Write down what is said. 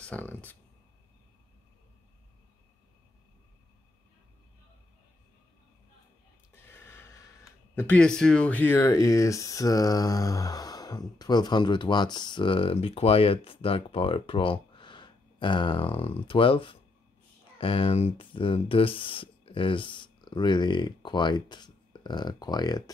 Silent. The PSU here is 1200 watts, Be Quiet Dark Power Pro 12, and this is really quite quiet.